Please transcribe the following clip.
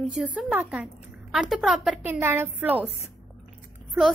Juice ഉണ്ടാക്കാൻ. അടുത്ത property എന്താണ്? ഫ്ലോസ്. ഫ്ലോസ്.